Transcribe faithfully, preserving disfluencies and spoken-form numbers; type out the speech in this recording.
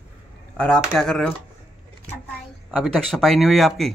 और आप क्या कर रहे हो? अभी तक सफाई नहीं हुई आपकी?